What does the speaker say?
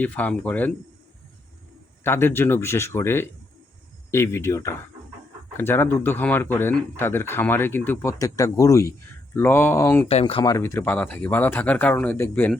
Farm করেন তাদের জন্য বিশেষ করে এই ভিডিওটা। যারা দুগ্ধ খামার করেন তাদের খামারে কিন্তু প্রত্যেকটা গরুই লং টাইম খামারের ভিতরে বাঁধা থাকে। বাঁধা থাকার কারণে দেখবেন।